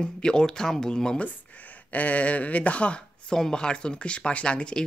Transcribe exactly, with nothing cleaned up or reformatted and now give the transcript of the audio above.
Bir ortam bulmamız e, ve daha sonbahar sonu kış başlangıcı ev.